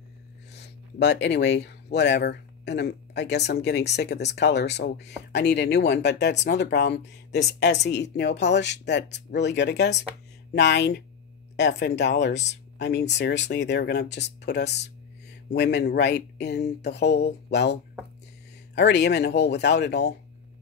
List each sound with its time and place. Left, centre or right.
0.5 s speech: left
12.0 s speech: left
18.8 s speech: left